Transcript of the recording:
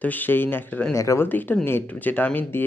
তো সেই ন্যাকড়া ন্যাকড়া বলতে একটা নেট, যেটা আমি দিয়ে।